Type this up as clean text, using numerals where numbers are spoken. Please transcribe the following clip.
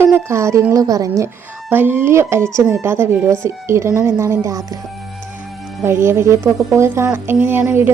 കാര്യങ്ങൾ പറഞ്ഞ് വലിയ വലിച്ചു നീട്ടാത്ത വീഡിയോസ് ഇടണമെന്നാണ് എന്റെ ആഗ്രഹം. വഴിയെ വഴിയെ പോകെ പോകെ കാണാം എങ്ങനെയാണ് വീഡിയോ.